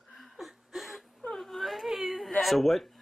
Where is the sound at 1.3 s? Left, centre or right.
Centre.